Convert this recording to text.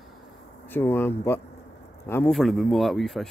So, but I'm over the moon with that wee fish.